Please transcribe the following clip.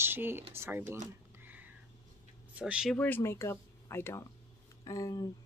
Sorry, Bean. So she wears makeup, I don't. And